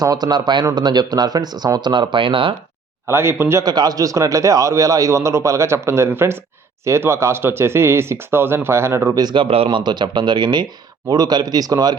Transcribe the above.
సంవత్సరంన్నర పైన ఉంటుందని చెప్తున్నారు ఫ్రెండ్స్, సంవత్సరంన్నర పైన. అలాగే ఈ పుంజ యొక్క కాస్ట్ చూసుకున్నట్లయితే 6,500 రూపాయలుగా చెప్పడం జరిగింది ఫ్రెండ్స్. సేతువా కాస్ట్ వచ్చేసి 6,500 రూపీస్గా బ్రదర్ మనతో చెప్పడం జరిగింది. మూడు కలిపి తీసుకున్న వారికి.